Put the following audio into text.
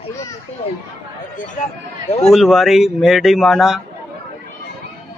ફૂલવારી મેરડીમાના.